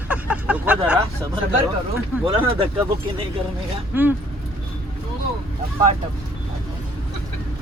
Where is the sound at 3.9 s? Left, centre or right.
Centre.